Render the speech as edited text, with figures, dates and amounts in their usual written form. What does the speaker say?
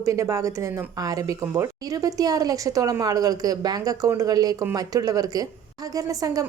ഭാഗത്തു നിന്നും ആരംഭിക്കുമ്പോൾ 26 ലക്ഷത്തോളം ആളുകൾക്ക് ബാങ്ക് അക്കൗണ്ടുകളിലേക്കും മറ്റുള്ളവർക്ക് സഹകരണ സംഘം.